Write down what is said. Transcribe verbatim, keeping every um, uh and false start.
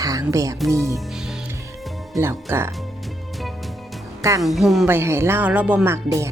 ถางแบบนี้ แล้วก็ กั้งห่มไว้ให้เลาเลาบ่มักแดด